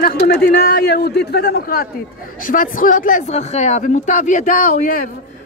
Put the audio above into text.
אנחנו מדינה יהודית ודמוקרטית, שוות זכויות לאזרחיה, ומוטב ידע האויב.